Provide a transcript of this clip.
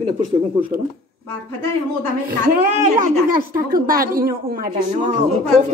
Пурс, ягон корш кардам? Бар падари ҳама одаме. Хеле гузашта ку, баъд ино омадан.